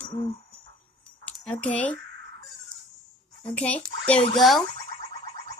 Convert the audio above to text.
Okay. Okay, there we go.